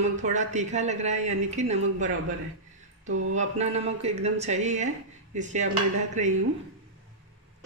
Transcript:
नमक थोड़ा तीखा लग रहा है, यानी कि नमक बराबर है। तो अपना नमक एकदम सही है, इसलिए अब मैं ढक रही हूँ।